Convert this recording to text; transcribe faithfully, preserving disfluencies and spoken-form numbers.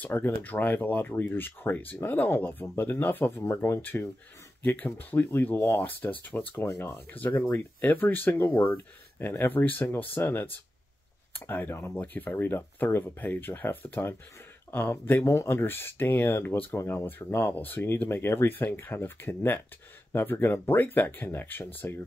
Are gonna drive a lot of readers crazy. Not all of them, but enough of them are going to get completely lost as to what's going on, 'cause they're gonna read every single word and every single sentence. I don't. I'm lucky if I read a third of a page half the time. Um, they won't understand what's going on with your novel. So you need to make everything kind of connect. Now, if you're gonna break that connection, say you're